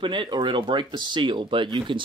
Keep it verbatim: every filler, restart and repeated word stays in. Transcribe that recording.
Open it or it'll break the seal, but you can